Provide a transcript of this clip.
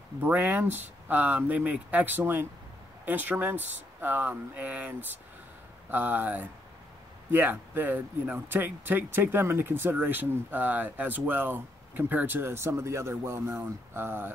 brand. They make excellent instruments, and yeah, you know, take them into consideration as well compared to some of the other well-known